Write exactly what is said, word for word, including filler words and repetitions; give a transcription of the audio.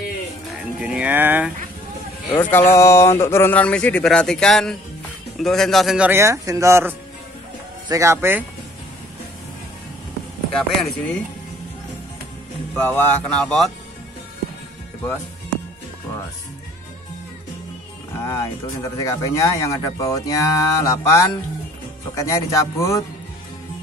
Nah, engine-nya. Terus kalau untuk turun transmisi diperhatikan untuk sensor-sensornya, sensor C K P. C K P yang di sini di bawah knalpot. Bos. Bos. Nah, itu sensor C K P-nya yang ada bautnya delapan, soketnya dicabut.